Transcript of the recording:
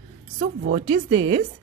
So what is this?